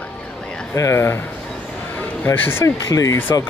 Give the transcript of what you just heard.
Yeah. Yeah, she's so pleased. I've